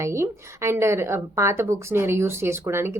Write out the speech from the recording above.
And పాత బుక్స్ని reuse చేసుకోవడానికి.